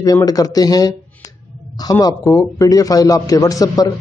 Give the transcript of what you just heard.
Payment करते हैं हम आपको PDF file आपके व्हाट्सएप पर।